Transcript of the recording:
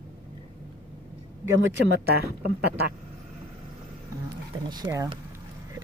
Gamot sa mata, pampatak. Ito na siya.